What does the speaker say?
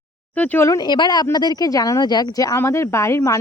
তো চলুন এবার আপনাদেরকে জানানো যাক যে আমাদের বাড়ির।